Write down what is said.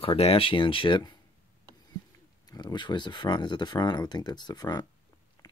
Kardashian shit. Which way is the front? Is it the front? I would think that's the front.